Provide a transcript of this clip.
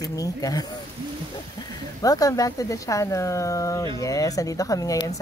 Si Mika. Welcome back to the channel! Yes, nandito kami ngayon sa